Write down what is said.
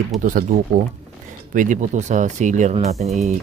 Po to sa duko. Pwede po to sa sealer natin.